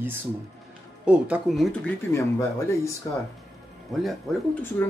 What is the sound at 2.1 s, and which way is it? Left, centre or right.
Speech, centre.